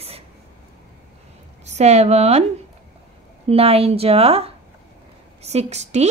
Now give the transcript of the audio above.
7 9 जा 60।